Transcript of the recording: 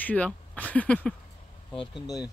Üşüyor. Farkındayım.